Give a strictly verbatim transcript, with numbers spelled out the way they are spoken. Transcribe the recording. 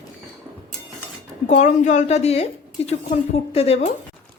গরম জলটা দিয়ে কিছুক্ষণ ফুটতে দেব।